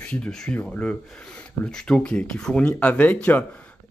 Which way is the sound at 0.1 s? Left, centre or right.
Centre.